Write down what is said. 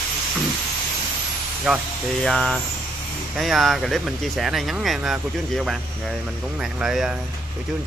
Rồi thì cái clip mình chia sẻ này ngắn ngang cô chú anh chị các bạn. Rồi mình cũng hẹn lại cô chú anh.